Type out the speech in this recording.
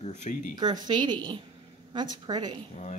Graffiti. Graffiti. That's pretty.